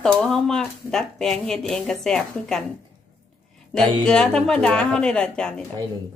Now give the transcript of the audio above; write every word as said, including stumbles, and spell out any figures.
โตเฮามาดัดแปลงเฮ็ดเองก็แซ่บคือกัน นึ่งเกลือธรรมดาเฮานี่ล่ะจ้ะนี่ ไก่หนึ่ง